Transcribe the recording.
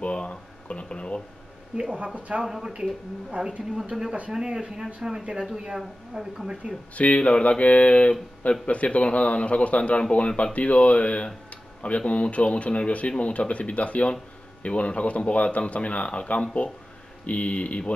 Con el gol. Y os ha costado, ¿no? Porque habéis tenido un montón de ocasiones y al final solamente la tuya habéis convertido. Sí, la verdad que es cierto que nos ha costado entrar un poco en el partido, había como mucho, mucho nerviosismo, mucha precipitación y bueno, nos ha costado un poco adaptarnos también al campo y bueno.